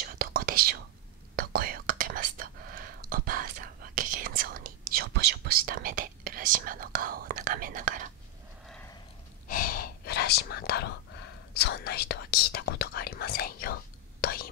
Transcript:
はどこでしょう」と声をかけますと、おばあさんは怪げそうにしょぼしょぼした目で浦島の顔を眺めながら、「へえ、浦島太郎、そんな人は聞いたことがありませんよ」と言い